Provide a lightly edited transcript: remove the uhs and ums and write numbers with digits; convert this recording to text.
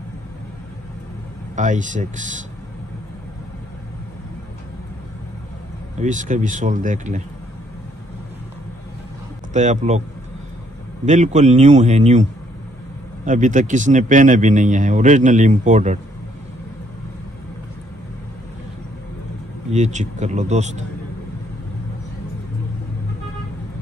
I6। अब इसका भी सोल देख लें तो आप लोग, बिल्कुल न्यू है, न्यू, अभी तक किसने पहने भी नहीं है, ओरिजिनल इंपोर्टेड। ये चेक कर लो दोस्तों।